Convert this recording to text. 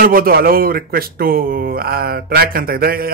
ನೋಡ್ಬೋದು, hello request to track ಅಂತ ಇದೆ.